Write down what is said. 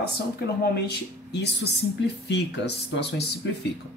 Porque normalmente isso simplifica, as situações se simplificam.